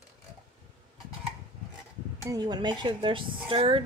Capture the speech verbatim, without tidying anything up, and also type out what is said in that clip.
And you wanna make sure they're stirred.